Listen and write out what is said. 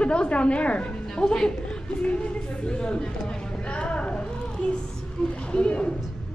At those down there. Oh, look at he's so cute.